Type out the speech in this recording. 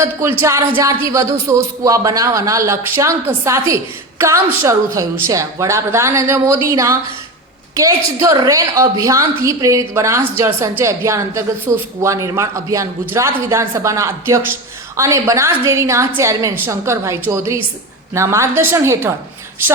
કુલ 4000થી વધુ સોસ કુવા બનાવવાના લક્ષ્યાંક સાથે કામ શરૂ થયું છે. વડાપ્રધાન નરેન્દ્ર મોદીના catch the rain અભિયાનથી પ્રેરિત બનાસ જળ સંચય અભિયાન અંતર્ગત સોસ કુવા નિર્માણ અભિયાન ગુજરાત વિધાનસભાના અધ્યક્ષ અને બનાસ ડેરીના ચેરમેન શંકરભાઈ ચૌધરીના માર્ગદર્શન હેઠળ.